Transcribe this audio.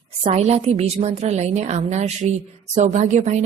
સાયલાથી બીજમંત્ર લઈને આવનાર શ્રી સૌભાગ્યભાઈના.